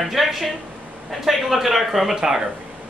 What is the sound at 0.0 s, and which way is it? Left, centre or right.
Speech, centre.